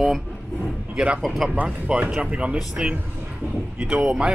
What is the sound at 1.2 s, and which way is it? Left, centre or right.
Speech, centre.